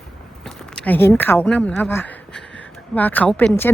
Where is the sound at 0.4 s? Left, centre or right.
Centre.